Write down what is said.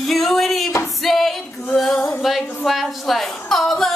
You would even say it glows like a flashlight. All